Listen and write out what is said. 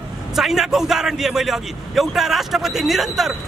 चाइनाको उदाहरण दिएँ मैले अघि, एउटा राष्ट्रपति निरन्तर।